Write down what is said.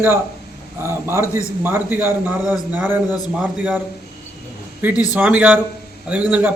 మారుతి గారు, నారాయణదాస్ మారుతి గారు, పిటి స్వామి గారు, అదేవిధంగా.